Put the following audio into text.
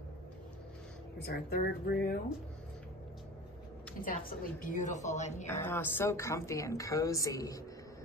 Here's our third room. It's absolutely beautiful in here. Oh, so comfy and cozy.